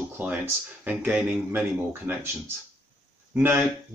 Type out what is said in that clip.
clients and gaining many more connections. Now,